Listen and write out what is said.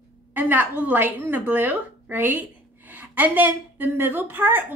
And that will lighten the blue, right? And then the middle part